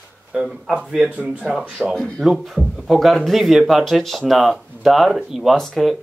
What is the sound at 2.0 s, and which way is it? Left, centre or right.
Speech, centre.